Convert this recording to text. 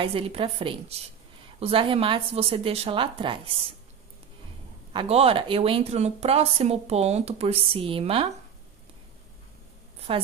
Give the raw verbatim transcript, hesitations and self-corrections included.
Ele pra frente. Os arremates você deixa lá atrás. Agora, eu entro no próximo ponto por cima,